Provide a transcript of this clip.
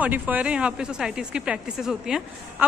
Modifier है, यहाँ पे सोसाइटीज़ की प्रैक्टिसेस होती हैं। अब।